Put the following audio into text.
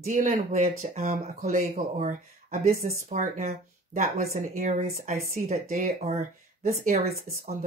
Dealing with a colleague or a business partner that was an Aries, I see that they are, this Aries is under